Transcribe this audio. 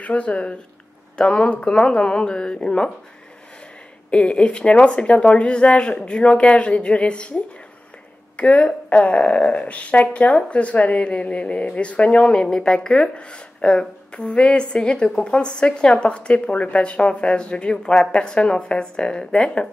Chose d'un monde commun, d'un monde humain. Et finalement, c'est bien dans l'usage du langage et du récit que chacun, que ce soit les soignants, mais pas que, pouvait essayer de comprendre ce qui importait pour le patient en face de lui ou pour la personne en face d'elle.